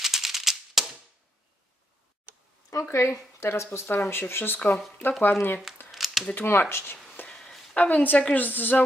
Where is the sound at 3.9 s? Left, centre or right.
Left.